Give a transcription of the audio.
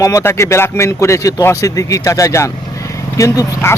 মমতাকে ব্ল্যাকমেল করেছে তোহা সিদ্দিকী চাচা যান, কিন্তু।